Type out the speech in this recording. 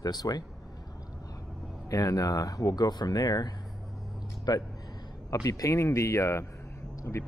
This way, and we'll go from there. But I'll be painting the